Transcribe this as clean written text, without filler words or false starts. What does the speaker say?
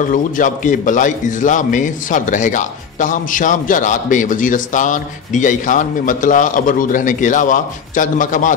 जबकि बलाई इजला में सर्द रहेगा। ताहम शाम या रात में वजीरस्तान, DI Khan में मतला अबरूद रहने के अलावा चंद मकामात।